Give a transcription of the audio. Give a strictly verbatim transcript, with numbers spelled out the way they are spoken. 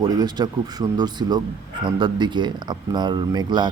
পরিবেশটা খুব সুন্দর ছিল। সন্ধ্যার দিকে আপনার মেঘলা।